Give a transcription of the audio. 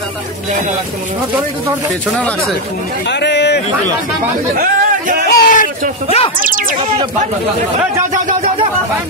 পেছনেও লাগছে। আরে। যা যা যা যা।